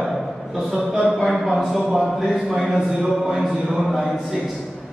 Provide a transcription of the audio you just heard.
તો 17.535 minus 0.096.